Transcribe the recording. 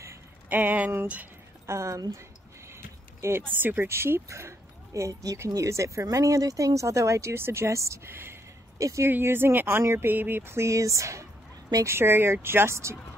And it's super cheap. You can use it for many other things, although I do suggest if you're using it on your baby, please make sure you're just